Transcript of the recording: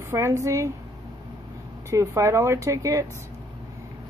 Frenzy, two $5 tickets.